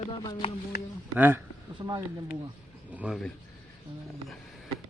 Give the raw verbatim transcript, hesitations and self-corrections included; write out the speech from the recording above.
Ha? Sumagid ng bunga. Marvin.